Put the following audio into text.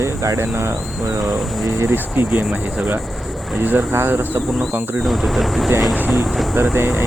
गाड्यांना म्हणजे हे रिस्की गेम आहे सगळा. म्हणजे जर हा रस्ता पूर्ण कॉन्क्रीट होतो तर तिथे 80, 70 ते.